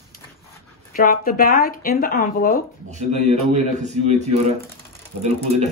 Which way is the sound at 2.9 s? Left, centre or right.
Right.